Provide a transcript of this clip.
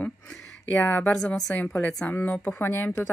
Ja bardzo mocno ją polecam. No, pochłaniałem tutaj.